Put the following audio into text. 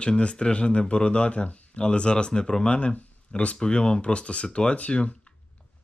Чи не стрижене бородате, але зараз не про мене. Розповім вам просто ситуацію.